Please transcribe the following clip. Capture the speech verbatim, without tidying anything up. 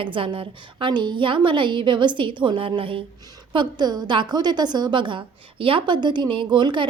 जाणार आणि या मलाई व्यवस्थित होणार नाही. फक्त दाखवते तसं बघा. या पद्धतीने गोल करायचं.